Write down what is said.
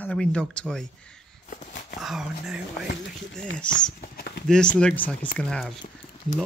Halloween dog toy. Oh, no way, look at this. This looks like it's going to have lots.